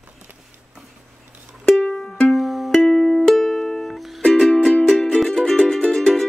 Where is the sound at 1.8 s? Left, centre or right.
Centre.